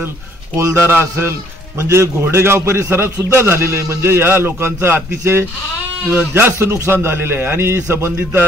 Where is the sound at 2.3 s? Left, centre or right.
Right.